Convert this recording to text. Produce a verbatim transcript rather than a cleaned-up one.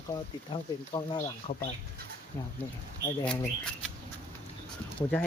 ก็ติดตั้งเป็นกล้องหน้าหลังเข้าไป นะครับนี่ป้ายแดงเลย ผมจะให้